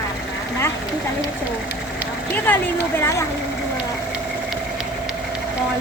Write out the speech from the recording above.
นะพี่จะเล่นให้โชว์ พี่เคยรีวิวไปแล้วอยากรีวิวมาแล้ว ก่อน